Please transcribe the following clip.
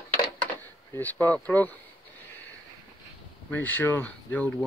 For your spark plug, make sure the old